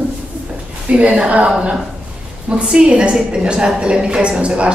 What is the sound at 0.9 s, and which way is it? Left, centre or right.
A woman's voice, right.